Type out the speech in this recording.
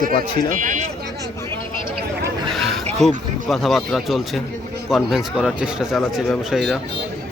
পাচ্ছি না। খুব কথাবার্তা চলছে, কনভিন্স করার চেষ্টা চালাচ্ছে ব্যবসায়ীরা।